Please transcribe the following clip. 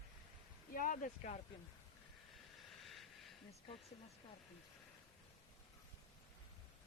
Jadę skarpiem. Nie z koksem, a skarpiem.